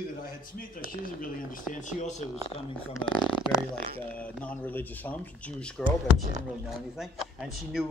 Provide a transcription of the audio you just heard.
That I had semichah, she doesn't really understand. She also was coming from a very non-religious home, Jewish girl, but she didn't really know anything. And she knew